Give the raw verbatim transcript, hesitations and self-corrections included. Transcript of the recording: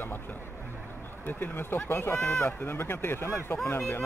Matchen. Det är till och med Stockholm sa att ni var bättre. Den brukar inte erkänna det i Stockholm nämligen.